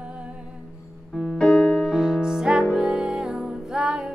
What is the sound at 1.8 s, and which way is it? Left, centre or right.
Music, centre.